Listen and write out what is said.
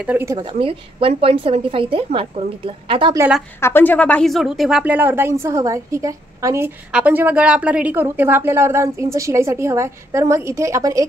तर इथे बघा, मी 1.75 इथे मार्क करून घेतलं. आता आपल्याला आपण जेव्हा बाही जोडू तेव्हा आपल्याला अर्धा इंच हवा आहे, ठीक आहे. आणि आपण जेव्हा गळा आपला रेडी करू तेव्हा आपल्याला अर्धा इंच शिलाईसाठी हवा आहे. तर मग इथे आपण एक